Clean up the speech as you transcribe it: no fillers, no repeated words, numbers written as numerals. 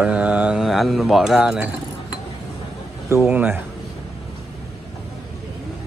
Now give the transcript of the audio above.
Anh bỏ ra này, chuông này.